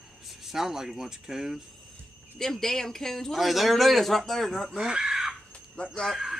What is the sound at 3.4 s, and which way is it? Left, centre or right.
Speech, centre.